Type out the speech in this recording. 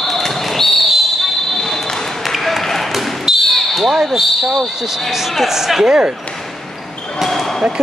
Why does Charles just get scared? That could